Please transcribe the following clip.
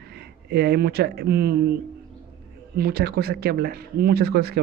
Hay muchas cosas que hablar, muchas cosas que hablar.